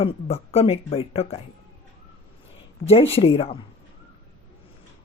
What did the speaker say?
भक्कम एक बैठक आहे. जय श्रीराम.